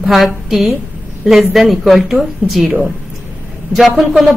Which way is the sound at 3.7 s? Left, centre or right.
Right.